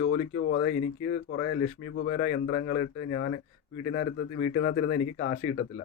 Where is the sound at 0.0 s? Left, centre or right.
Left.